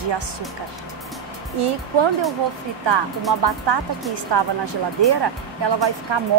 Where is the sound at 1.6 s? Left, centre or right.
Right.